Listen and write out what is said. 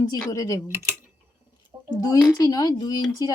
ইঞ্চি করে দেব, 2 ইঞ্চি নয়, 2 ইঞ্চির।